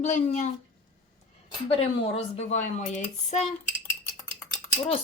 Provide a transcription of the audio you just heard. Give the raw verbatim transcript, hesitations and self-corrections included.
Беремо, розбиваємо яйце.